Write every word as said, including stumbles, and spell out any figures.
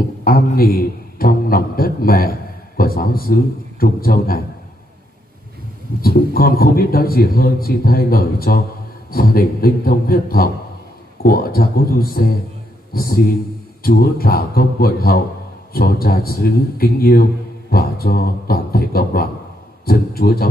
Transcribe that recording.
An nghỉ trong lòng đất mẹ của giáo xứ Trung Châu này. Chúng con không biết nói gì hơn, xin thay lời cho gia đình linh thông huyết thống của cha cố Giuse, xin Chúa trả công bội hậu cho cha xứ kính yêu và cho toàn thể cộng đoàn dân Chúa giáo.